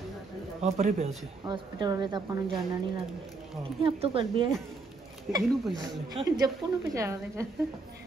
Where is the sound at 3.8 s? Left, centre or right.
Right.